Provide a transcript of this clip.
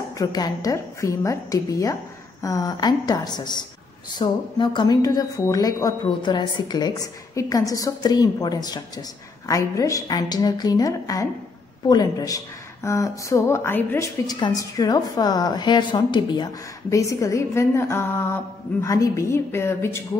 Trochanter, femur, tibia and tarsus. So now coming to the foreleg or prothoracic legs, it consists of three important structures: eye brush, antennal cleaner and pollen brush. So eye brush, which constitutes of hairs on tibia. Basically, when honeybee which